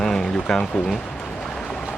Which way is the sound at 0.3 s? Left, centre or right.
Centre.